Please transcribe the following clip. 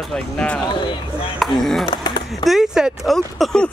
Like, nah. He said, oh.